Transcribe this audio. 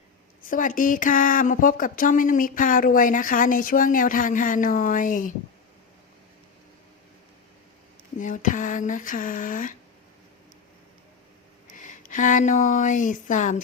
สวัสดีค่ะ มาพบกับช่องแม่น้องมิกพารวยนะคะ ในช่วงแนวทางฮานอย แนวทางนะคะ ฮานอย3